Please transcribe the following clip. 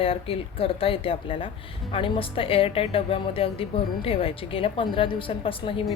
तयार करता येते आपल्याला आणि मस्त एअरटाईट डब्यामध्ये अगदी भरून ठेवायची. गेल्या 15 दिवसांपासून ही मी.